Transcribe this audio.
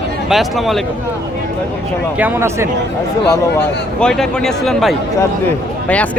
ভাই আসসালামু আলাইকুম, কেমন আছেন? আছে ভালো ভাই। কয়টা করে নিয়ে আসছিলেন ভাই? চারটে। ভাই আজকে।